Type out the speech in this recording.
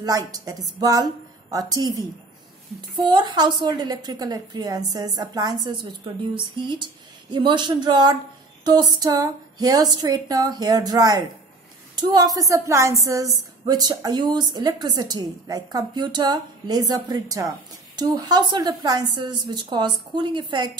Light, that is bulb or TV. Four household electrical appliances which produce heat, immersion rod, toaster, hair straightener, hair dryer. Two office appliances which use electricity like computer, laser printer. Two household appliances which cause cooling effect.